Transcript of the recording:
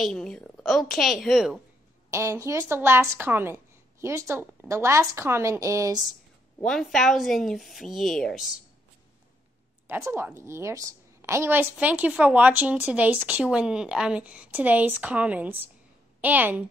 Okay, who? And here's the last comment. Here's the last comment is 1,000 years. That's a lot of years. Anyways, thank you for watching today's comments. And.